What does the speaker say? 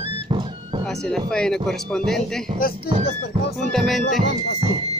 Hace la faena correspondiente juntamente.